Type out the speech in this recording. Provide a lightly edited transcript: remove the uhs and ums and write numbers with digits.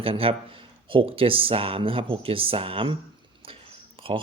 กันครับ 673 นะครับ 673 ขอ